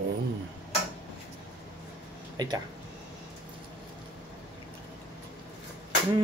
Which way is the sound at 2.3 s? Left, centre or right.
Centre.